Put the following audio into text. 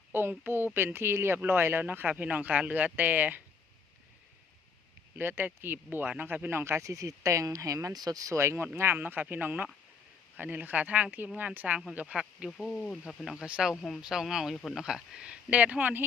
องค์ปู่เป็นที่เรียบร้อยแล้วเนาะค่ะพี่น้องค่ะ เหลือแต่กลีบบัวเนาะค่ะพี่น้องค่ะ สิแต่งให้มันสดสวยงดงามเนาะค่ะพี่น้องเนาะ ค่ะ นี่แหละค่ะ ทางทีมงานช่างเพิ่นก็พักอยู่พู้นค่ะพี่น้องค่ะ เซาฮ่มเซาเงาอยู่พู้นเนาะค่ะ แดดฮ้อนแฮ